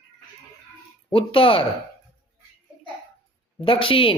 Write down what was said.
उत्तर, दक्षिण.